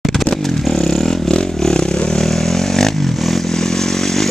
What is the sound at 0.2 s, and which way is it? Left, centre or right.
Motorcycle, centre.